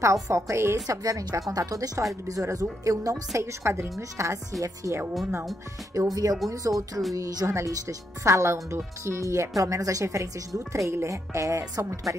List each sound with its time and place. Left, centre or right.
0.0 s speech: right
0.8 s speech: right
5.9 s speech: right
6.7 s music: centre
7.4 s speech: right